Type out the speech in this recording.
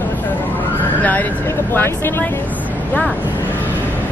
No, I did too. Waxing, like, yeah.